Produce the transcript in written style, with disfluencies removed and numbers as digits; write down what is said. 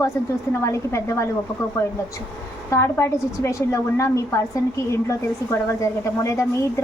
కోసం చూస్తున్న వాళ్ళకి పెద్దవాళ్ళు ఒప్పుకోకపోయి ఉండొచ్చు. థర్డ్ పార్టీ సిచ్యువేషన్లో ఉన్న మీ పర్సన్కి ఇంట్లో తెలిసి గొడవలు జరగటము, లేదా మీ ఇద్దరు.